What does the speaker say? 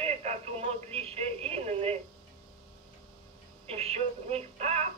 Żyd, a tu modli się inny. I wśród nich Paweł.